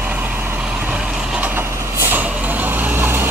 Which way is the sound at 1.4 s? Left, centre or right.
Right.